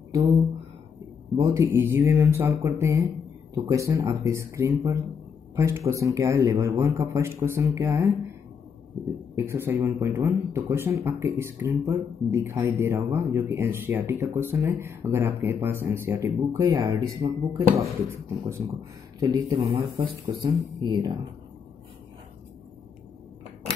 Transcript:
तो बहुत ही easy way में हम सॉल्व करते हैं। तो क्वेश्चन आपके स्क्रीन पर, फर्स्ट क्वेश्चन क्या है, लेवल 1 का फर्स्ट क्वेश्चन क्या है, एक्सरसाइज 1.1। तो क्वेश्चन आपके स्क्रीन पर दिखाई दे रहा होगा, जो कि एनसीईआरटी का क्वेश्चन है। अगर आपके पास एनसीईआरटी बुक है या आरडी शर्मा बुक है तो आप देख सकते हैं क्वेश्चन को। चलिए, तो हमारा फर्स्ट क्वेश्चन ये रहा।